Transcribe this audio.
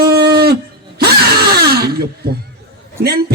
Ayyappa. ನೆನ್ಪಿ.